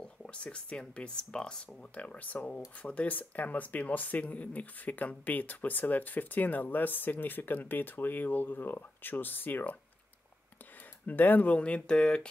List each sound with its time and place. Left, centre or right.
0.0 s speech: centre; by 9.8 s left
11.1 s speech: left